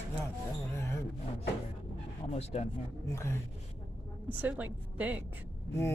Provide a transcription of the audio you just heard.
God, that hurt. Oh, sorry. Almost done here. Okay. It's so like thick.